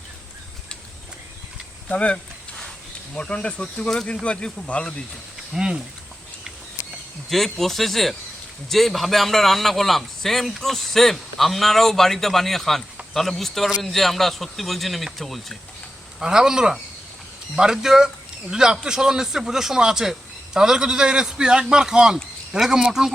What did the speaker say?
তবে মটনটা সত্যি করে কিন্তু আজকে খুব ভালো দিয়েছে। যেই প্রসেসে যেইভাবে আমরা রান্না করলাম same to same আপনারাও বাড়িতে বানিয়ে খান, তাহলে বুঝতে পারবেন যে আমরা সত্যি বলছি না মিথ্যে বলছি। আর হ্যাঁ বন্ধুরা, বাড়িতে যদি আত্মীয় স্বজন নিশ্চয়ই পুজোর সময় আছে, তাদেরকে যদি এই রেসিপি একবার খাওয়ান, এরকম মটন।